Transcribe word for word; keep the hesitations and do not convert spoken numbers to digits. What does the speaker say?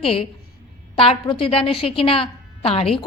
তার প্রতিদানে সে কিনা তাঁরই।